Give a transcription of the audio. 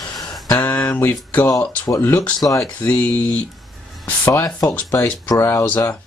And we've got what looks like the Firefox based browser.